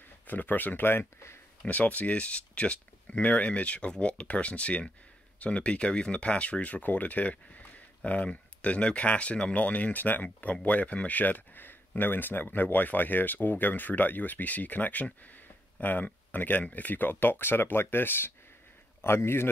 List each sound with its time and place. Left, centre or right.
0.3 s speech: left
1.7 s speech: left